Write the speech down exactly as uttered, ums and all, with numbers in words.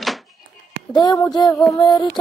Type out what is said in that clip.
दे मुझे वो मेरी।